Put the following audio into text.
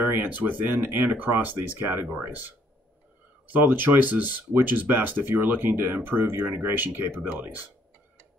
Variance within and across these categories. With all the choices, which is best if you are looking to improve your integration capabilities?